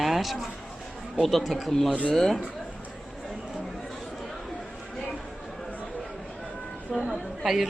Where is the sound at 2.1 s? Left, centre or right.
Centre.